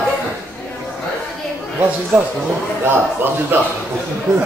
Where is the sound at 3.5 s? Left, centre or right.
Right.